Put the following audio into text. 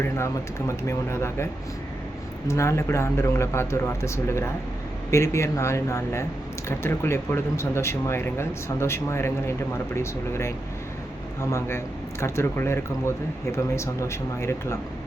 நாமத்துக்கு மகிமை உண்டாவதாக. இந்த நாளில் கூட ஆண்டவர் உங்களை பார்த்து ஒரு வார்த்தை சொல்லுகிறார். பிலிப்பியர் 4:4, கர்த்தருக்குள் எப்பொழுதும் சந்தோஷமாக இருங்கள், சந்தோஷமாக இருங்கள் என்று மறுபடியும் சொல்லுகிறேன். ஆமாங்க, கர்த்தருக்குள்ளே இருக்கும்போது எப்பவுமே சந்தோஷமாக இருக்கலாம்.